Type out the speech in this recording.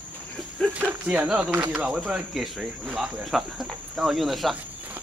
捡到的东西是吧？我也不知道给谁，我就拿回来是吧？刚好用得上。